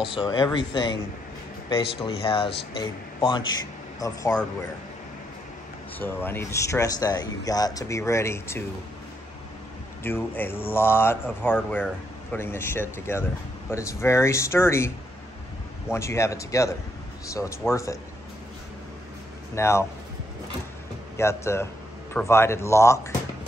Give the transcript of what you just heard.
Also, everything basically has a bunch of hardware. So I need to stress that you've got to be ready to do a lot of hardware putting this shed together. But it's very sturdy once you have it together, so it's worth it. Now, you got the provided lock.